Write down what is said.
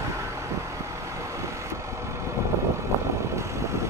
(no speech)